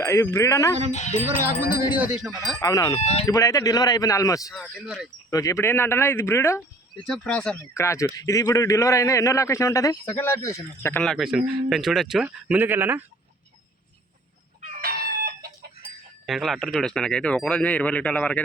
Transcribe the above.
ఇది బ్రీడ్ అన్న? మనం డెలివరీ కాకముందు వీడియో తీసినాం మనం. అవునవును, ఇప్పుడైతే డెలివరీ అయిపోయింది almost. Delivery. Okay, ఇప్పుడు ఏంటంటే ఇది breed? HF cross అన్న. క్రాస్. ఇది ఇప్పుడు డెలివరీ అయినా ఎన్నో లాక్టేషన్ ఉంటుంది? Second lactation. Second lactation. నేను చూడొచ్చు. ముందుకు వెళ్ళనా? వెనకాల అట్టర్ చూడొచ్చు. మనకైతే ఒక రోజునే 20 లీటర్ల వరకు.